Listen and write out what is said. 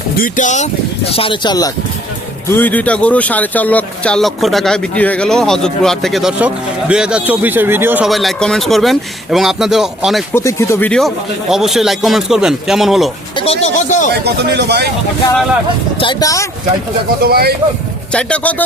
দুইটা 4.5 লাখ, দুইটা গরু 4.5 লাখ, 4 লক্ষ টাকায় বিক্রি হয়ে গেল হযরতপুর হাট থেকে। দর্শক, 2024-এর ভিডিও সবাই লাইক কমেন্টস করবেন এবং আপনাদের অনেক প্রতীক্ষিত ভিডিও, অবশ্যই লাইক কমেন্টস করবেন। কেমন হলো? কত কত? কত নিল ভাই? চারটা। চারটা কত ভাই? চারটা কত?